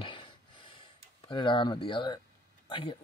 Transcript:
Put it on with the other. I get